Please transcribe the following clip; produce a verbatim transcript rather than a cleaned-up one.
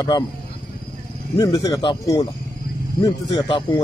D'a ma min bɛ se ka taa kungo la, min tɛ se ka taa kungo.